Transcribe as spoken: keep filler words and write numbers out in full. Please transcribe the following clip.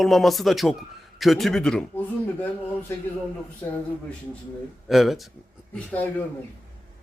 Olmaması da çok kötü bir durum. Uzun bir, ben on sekiz on dokuz senedir bu işin içindeyim. Evet. Hiç daha görmedim.